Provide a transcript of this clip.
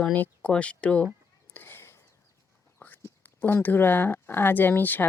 অনেক কষ্ট। বন্ধুরা, আজ আমি।